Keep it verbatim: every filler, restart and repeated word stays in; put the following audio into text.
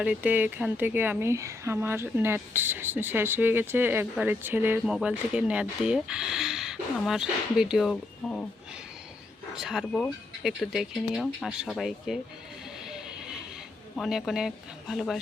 বাড়িতে এখান থেকে আমি আমার নেট শেষ হয়ে গেছে, একবারে ছেলের মোবাইল থেকে নেট দিয়ে আমার ভিডিও ছাড়বো, একটু দেখে নিও। আর সবাইকে অনেক অনেক ভালোবাসা।